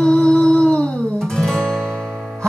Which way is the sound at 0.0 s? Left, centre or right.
Centre.